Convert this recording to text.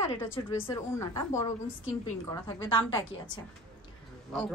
আর এটা হচ্ছে ড্রেসের ওড়নাটা, বড় এবং স্কিন প্রিন্ট করা থাকবে। দামটা কি আছে? মাত্র।